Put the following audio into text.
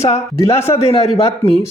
दिलासा देणारी बातमी.